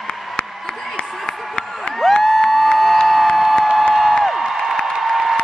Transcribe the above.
Okay, so let's get on.